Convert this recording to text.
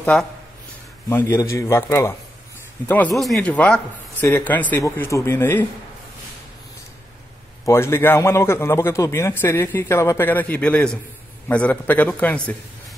Botar mangueira de vácuo para lá. Então as duas linhas de vácuo, seria canister e boca de turbina aí, pode ligar uma na boca da turbina, que seria que ela vai pegar daqui, beleza. Mas era para pegar do canister.